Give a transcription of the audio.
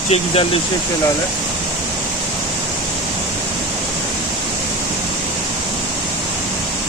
Güzelleşiyor şelale.